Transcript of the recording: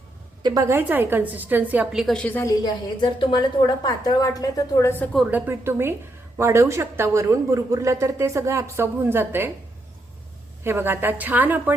ते बघायचं आहे कन्सिस्टन्सी आपली कशी झालेली आहे. जर तुम्हाला थोडं पातळ वाटलं तर थोडंसं कोरडं पीठ तुम्ही वाढवू शकता वरून. भुरभुरलं तर ते सगळं ॲब्सॉर्ब होऊन जातंय. हे बघा, आता छान आपण.